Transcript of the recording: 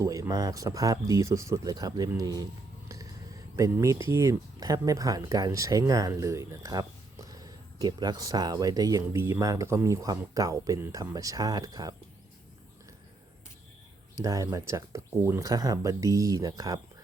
วยมากสภาพดีสุดๆเลยครับเล่มนี้ เป็นมีดที่แทบไม่ผ่านการใช้งานเลยนะครับ เก็บรักษาไว้ได้อย่างดีมาก แล้วก็มีความเก่าเป็นธรรมชาติครับ ได้มาจากตระกูลคหบดีนะครับ